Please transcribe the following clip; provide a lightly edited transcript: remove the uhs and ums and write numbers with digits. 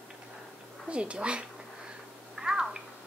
What are you doing? Ow.